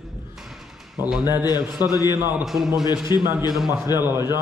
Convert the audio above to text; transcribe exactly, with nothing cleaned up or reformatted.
Vallahi nə deyəm, usta da deyir, nağdı pulumu ver ki, mən gedim material alacağam.